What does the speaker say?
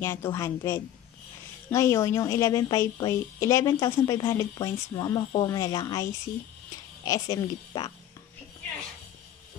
Niya 200. Ngayon, yung 11,500 points mo, ang makukuha mo na lang ay si SM Gift Pack.